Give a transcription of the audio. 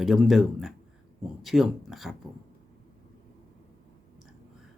เดิมๆนะห่วงเชื่อมนะครับผม